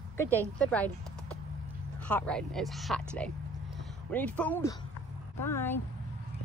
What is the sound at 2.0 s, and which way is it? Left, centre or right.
Speech, centre.